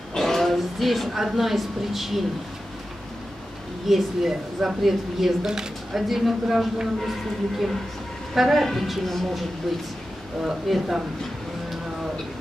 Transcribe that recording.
Здесь одна из причин, если запрет въезда отдельным гражданам республики. Вторая причина может быть это.